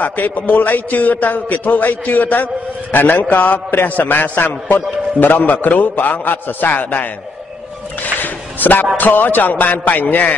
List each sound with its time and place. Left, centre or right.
0.0 s a man's voice: left
8.2 s a sound: left
8.9 s a man's voice: left